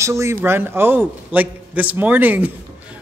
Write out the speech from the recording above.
Actually run out like this morning.